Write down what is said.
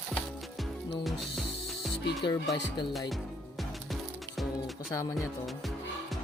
Nung speaker bicycle light. So kasama niya to.